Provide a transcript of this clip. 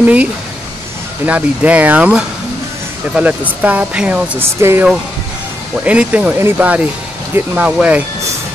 Meet, and I be damn if I let this 5 pounds of scale or anything or anybody get in my way.